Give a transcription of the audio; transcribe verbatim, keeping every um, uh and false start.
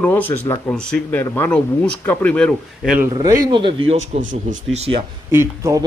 Conoces la consigna, hermano, busca primero el reino de Dios con su justicia y todo.